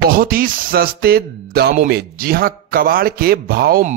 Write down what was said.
बहुत ही सस्ते दामों में, जी हां, कबाड़ के भाव।